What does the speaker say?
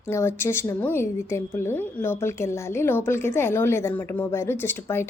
ఇంకా వచ్చేసినాము. ఇది టెంపుల్, లోపలికి వెళ్ళాలి. లోపలికి అయితే అలో లేదనమాట మొబైల్, జస్ట్ బయట.